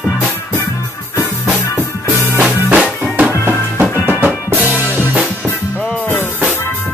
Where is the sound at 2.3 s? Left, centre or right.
Centre.